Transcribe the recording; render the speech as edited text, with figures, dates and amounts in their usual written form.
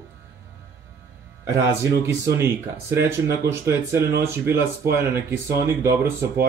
Razinu kiseonika. Srećom, nakon što je cele noći bila spojena na kiseonik, dobro se oporavila.